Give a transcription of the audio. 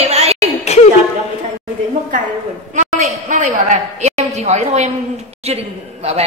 vậy. Nó lại bảo là em chỉ hỏi thôi, em chưa định bảo về.